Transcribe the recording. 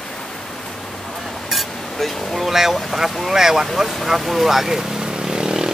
Udah 10 lewat, 9:30 lewat, terus 9:30 lagi.